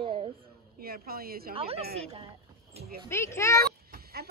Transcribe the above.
Is. Yeah, it probably is. Y'all get I want to see back. that. Be careful.